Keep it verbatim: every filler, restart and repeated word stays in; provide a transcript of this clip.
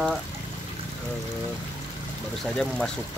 Eh, baru saja memasukkan.